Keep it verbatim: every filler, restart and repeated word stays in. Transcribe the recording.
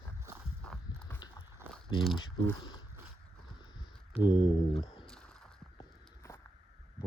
Neymiş bu? Oo.